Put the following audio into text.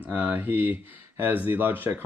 He has the Logitech.